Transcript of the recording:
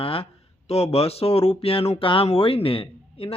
તો 200 રૂપિયાનું કામ હોય ને એના.